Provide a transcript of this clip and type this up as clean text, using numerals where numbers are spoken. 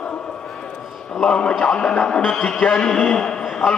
اللهم اجعل لنا من التجانيين.